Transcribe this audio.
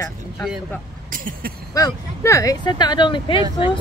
I forgot. Well, no, it said that I'd only paid 4.